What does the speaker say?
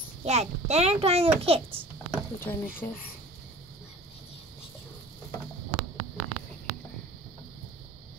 Yeah, they're trying to kids. They're trying to kiss.